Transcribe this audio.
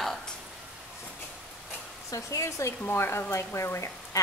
So here's like more of like where we're